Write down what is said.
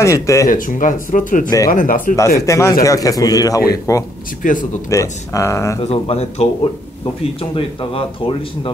일 때, 예, 중간 스로틀 중간에 놨을 때 때만 걔가 계속 유지를 하고 있고 GPS도 똑같이. 네. 아. 그래서 만약 더 높이 이 정도 있다가 더 올리신다면.